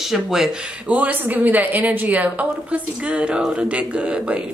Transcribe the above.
With. Ooh, this is giving me that energy of, oh, the pussy good, oh, the dick good, but you